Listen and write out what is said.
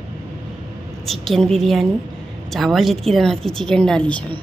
Chicken biryani. ଚାଉଲ୍ ଯେତ୍କି ଦେନ ହେତ୍କି ଚିକେନ୍ ଡାଲିଛନ୍।